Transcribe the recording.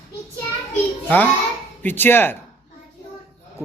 हाँ, पिक्चर।